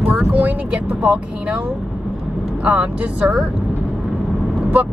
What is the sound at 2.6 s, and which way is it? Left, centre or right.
Speech, right.